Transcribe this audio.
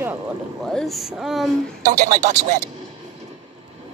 What it was. Don't get my butts wet.